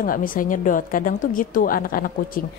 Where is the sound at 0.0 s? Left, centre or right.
Left.